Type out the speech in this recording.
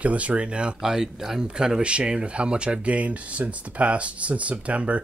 Right now. I'm kind of ashamed of how much I've gained since September.